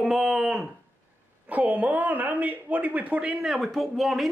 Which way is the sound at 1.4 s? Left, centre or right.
Right.